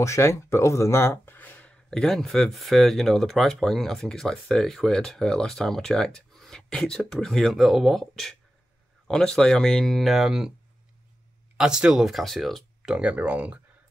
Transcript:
Shame, but other than that, again, for you know, the price point, I think it's like 30 quid last time I checked. It's a brilliant little watch. Honestly, I mean, I still love Casios, don't get me wrong.